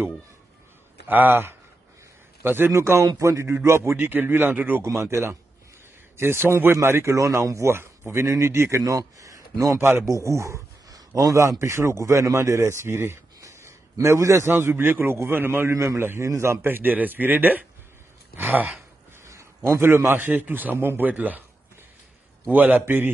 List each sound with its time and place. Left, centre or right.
1.0 s a man's voice: right
19.2 s a man's voice: right
22.5 s a man's voice: right